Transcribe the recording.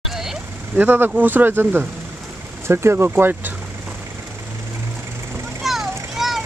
यता त उस रहेछ नि त, छेकिएको क्वाइट।